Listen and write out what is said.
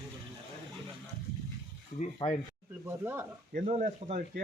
ఇది పాయింట్. బోర్లో. ఎన్ని రోజులు వేసుకుంటారు?